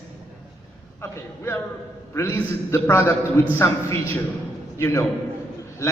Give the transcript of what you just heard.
Okay, we are released the product with some feature, you know.